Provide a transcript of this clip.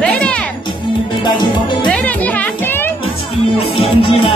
Brayden! Brayden, you happy?